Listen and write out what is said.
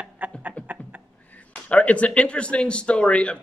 All right, it's an interesting story of